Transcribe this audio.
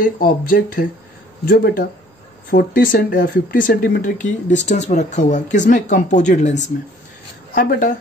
एक ऑब्जेक्ट है जो बेटा 50 सेंटीमीटर की डिस्टेंस पर रखा हुआ है, किसमें, कंपोजिट लेंस में। अब बेटा।